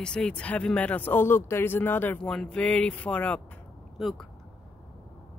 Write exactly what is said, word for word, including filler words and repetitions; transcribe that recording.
They say it's heavy metals. Oh, look, there is another one very far up. Look.